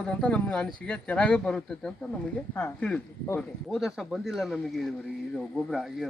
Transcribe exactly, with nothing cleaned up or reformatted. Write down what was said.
ಅಂತ ನಮ್ಮ ಅನಿಸಿಕೆ, ಚೆನ್ನಾಗೇ ಬರುತ್ತೈತೆ ಅಂತ ನಮಗೆ ಹಾ. ತಿಳಿದು. ಓಕೆ. ಹೋದ ವರ್ಷ ಬಂದಿಲ್ಲ ನಮಗೆ ಇಳುವರಿ, ಇದು ಗೊಬ್ಬರ.